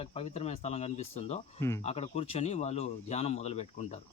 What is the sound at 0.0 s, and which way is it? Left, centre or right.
Speech, centre.